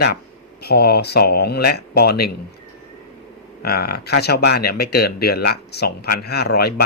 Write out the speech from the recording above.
ดับพ2และป1ค่าเช่าบ้านเนี่ยไม่เกินเดือนละ 2,500 บาท